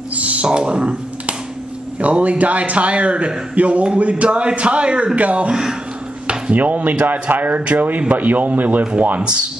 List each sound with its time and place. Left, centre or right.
0.2 s a sound: right
0.6 s speech: right
2.0 s a man's voice: right
5.5 s speech: centre
6.5 s a man's voice: right
9.2 s speech: right